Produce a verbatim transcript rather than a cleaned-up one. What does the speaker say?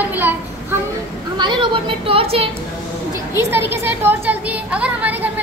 मिला है। हम हमारे रोबोट में टॉर्च है, इस तरीके से टॉर्च चलती है। अगर हमारे घर में।